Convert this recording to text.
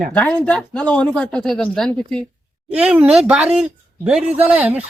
জানি তা নাহলে অনেক একটা জান কিছু এমনি বাড়ির বেডি জ্বালায় আমি।